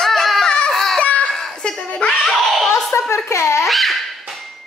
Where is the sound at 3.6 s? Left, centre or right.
Centre.